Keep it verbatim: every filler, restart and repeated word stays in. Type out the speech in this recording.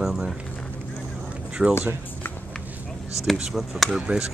On their drills here. Steve Smith, the third base.